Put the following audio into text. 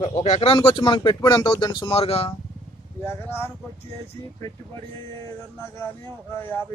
ఒక ఎకరానికి వచ్చి మనకి పెట్టుబడి ఎంత అవుతుందండి సుమారుగా? ఎకరానికి వచ్చేసి పెట్టుబడి ఏదన్నా కానీ ఒక 50.